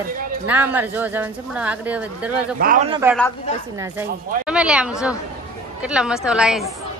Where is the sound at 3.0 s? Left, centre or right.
Centre.